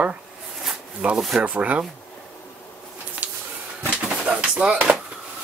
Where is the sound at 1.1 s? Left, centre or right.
Centre.